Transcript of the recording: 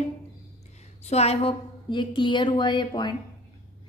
So I hope ये clear हुआ ये पॉइंट।